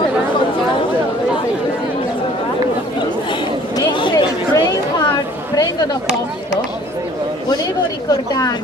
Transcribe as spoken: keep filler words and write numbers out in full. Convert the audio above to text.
Mentre i Braveheart prendono posto, volevo ricordare.